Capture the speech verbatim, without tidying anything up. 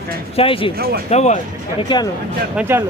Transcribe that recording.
शहाऐंशी, नव्वद, एक्क्याण्णव, पंच्याण्णव.